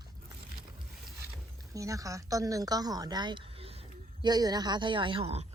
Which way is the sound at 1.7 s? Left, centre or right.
Centre.